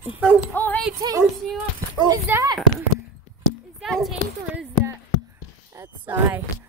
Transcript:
Oh, hey, Tank, is that Tank or is that? That's I.